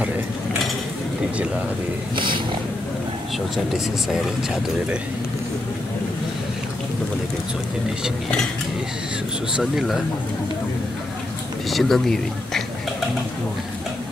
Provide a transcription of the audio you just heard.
རེད། དེ་རྗེས་ལ་ཨ་ནི་ཞོགས་ཇ་འབྲས་སིལ་ཟ་ཡ་རེད། ཇ་འཐུང་ཡ་རེད། རྣམ་པ་ལྷན་རྒྱས་ཚོ་དེ་འདྲ་ཞིག་གི་སོ་སོ་ས་གནས་ལ་དེ་བཞིན་གནང་གི་ཡོད།